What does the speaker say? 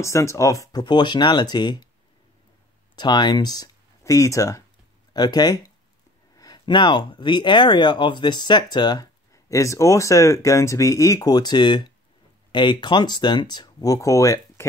Constant of proportionality times theta, okay? Now, the area of this sector is also going to be equal to a constant, we'll call it.